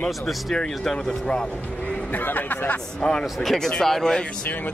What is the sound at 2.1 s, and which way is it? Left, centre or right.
Speech, left.